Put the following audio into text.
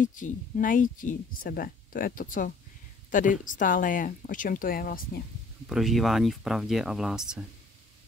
Najítí sebe. To je to, co tady stále je, o čem to je vlastně. Prožívání v pravdě a v lásce.